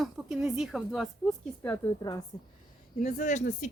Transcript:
Поки не з'їхав два спуски з п'ятої траси, і незалежно скільки.